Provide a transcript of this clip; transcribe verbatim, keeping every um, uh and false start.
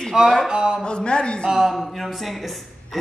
All right, um, That was mad easy. Um, you know what I'm saying? It's.